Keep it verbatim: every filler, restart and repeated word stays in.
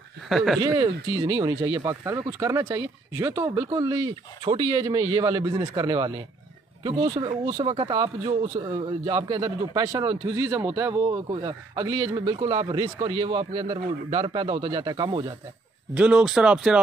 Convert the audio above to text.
तो ये चीज़ नहीं होनी चाहिए, पाकिस्तान में कुछ करना चाहिए। ये तो बिल्कुल ही छोटी एज में ये वाले बिज़नेस करने वाले हैं, क्योंकि उस उस वक्त आप जो उस आपके अंदर जो पैशन और एंथुजियाज्म होता है, वो अगली एज में बिल्कुल आप रिस्क और ये वो आपके अंदर वो डर पैदा होता जाता है, कम हो जाता है। जो लोग सर आपसे।